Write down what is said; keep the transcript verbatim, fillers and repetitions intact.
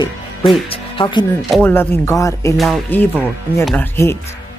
Wait, how can an all-loving God allow evil and yet not hate?